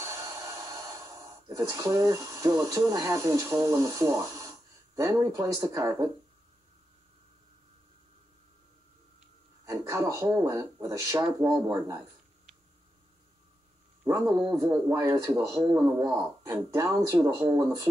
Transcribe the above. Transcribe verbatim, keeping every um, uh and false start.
If it's clear, drill a two and a half inch hole in the floor. Then replace the carpet and cut a hole in it with a sharp wallboard knife. Run the low volt wire through the hole in the wall and down through the hole in the floor.